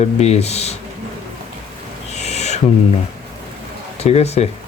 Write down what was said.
20 0, ঠিক আছে।